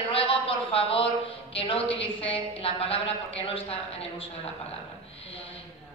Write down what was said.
Ruego, por favor, que no utilice la palabra porque no está en el uso de la palabra.